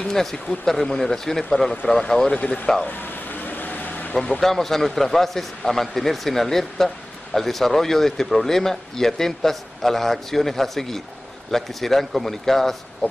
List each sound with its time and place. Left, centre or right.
0.0 s speech: centre
2.3 s speech: left
2.9 s vehicle: left
4.1 s a man's voice: centre